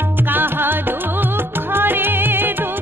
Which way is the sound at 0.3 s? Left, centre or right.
Right.